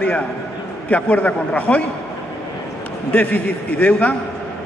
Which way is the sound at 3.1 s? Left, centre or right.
Left.